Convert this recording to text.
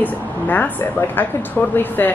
It's massive. Like I could totally fit